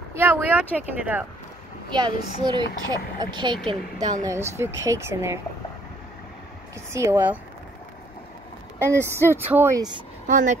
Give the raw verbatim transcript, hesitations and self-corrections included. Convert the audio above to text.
Yeah, we are checking it out. Yeah, there's literally ca- a cake in, down there. There's a few cakes in there. You can see it well. And there's still toys on the